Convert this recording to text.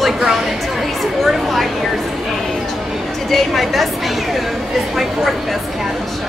Grown until he's 4 to 5 years of age. Today, my best Maine Coon is my fourth best cat in the show.